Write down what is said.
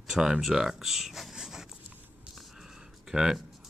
times x. Okay.